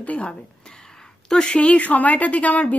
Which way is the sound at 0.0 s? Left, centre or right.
Left.